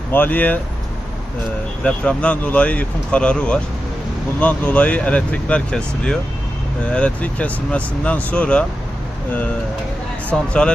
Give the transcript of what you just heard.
Maliye depremden dolayı yıkım kararı var. Bundan dolayı elektrikler kesiliyor. Elektrik kesilmesinden sonra santrale